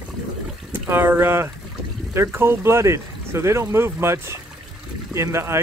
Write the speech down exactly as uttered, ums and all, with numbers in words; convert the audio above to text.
are, uh, they're cold-blooded, so they don't move much in the ice.